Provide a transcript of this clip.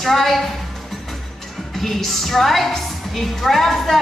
Strike. He strikes. He grabs that.